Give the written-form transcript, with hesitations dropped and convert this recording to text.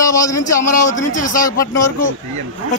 హైదరాబాద్ నుంచి అమరావతి నుంచి విశాఖపట్నం వరకు.